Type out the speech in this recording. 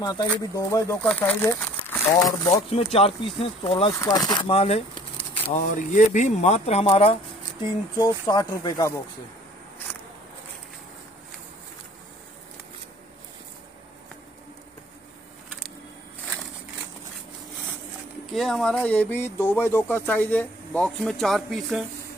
आता है, ये भी 2 बाय 2 का साइज है और बॉक्स में 4 पीस हैं, 16 स्क्वायर फीट माल है और ये भी मात्र हमारा 360 रुपये का बॉक्स है। ये हमारा ये भी 2 बाय 2 का साइज है, बॉक्स में 4 पीस हैं।